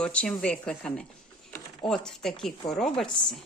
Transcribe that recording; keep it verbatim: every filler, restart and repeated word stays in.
Чим викликами. От в такій коробочці.